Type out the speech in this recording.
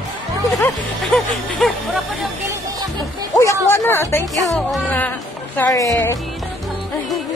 Uy, ako na. Thank you. Oo nga. Sorry.